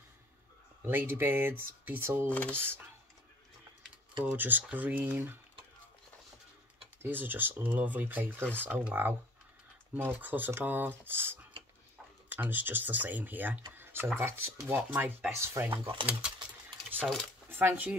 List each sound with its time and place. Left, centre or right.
0.8 s speech: right
2.2 s speech: centre
2.5 s speech: right
4.2 s speech: right
7.0 s speech: right
15.6 s speech: right
16.1 s speech: centre
17.5 s speech: right